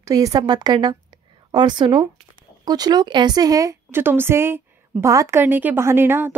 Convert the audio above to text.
तो ये सब मत करना। और सुनो, कुछ लोग ऐसे हैं जो तुमसे बात करने के बहाने ना।